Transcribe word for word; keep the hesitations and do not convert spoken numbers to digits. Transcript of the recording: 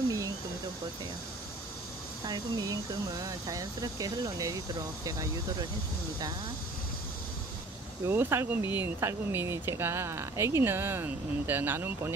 미인금 좀 보세요. 살구미인금은 자연스럽게 흘러내리도록 제가 유도를 했습니다. 요 살구미인, 살구미인이 제가 애기는 이제 나눔 보내.